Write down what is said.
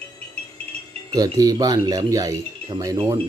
เกิดที่บ้านแหลมใหญ่สมัยโน้น